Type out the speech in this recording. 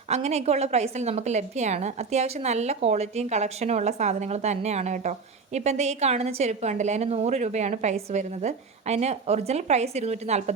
അങ്ങനെയൊക്കെയുള്ള പ്രൈസിൽ നമുക്ക് ലഭ്യമാണ്. അത്യാവശ്യം നല്ല ക്വാളിറ്റിയും കളക്ഷനും ഉള്ള സാധനങ്ങൾ തന്നെയാണ് കേട്ടോ. ഇപ്പം എന്താ ഈ കാണുന്ന ചെരുപ്പ് കണ്ടില്ലേ, അതിന് 100 രൂപയാണ് പ്രൈസ് വരുന്നത്. അതിന് ഒറിജിനൽ പ്രൈസ് 240.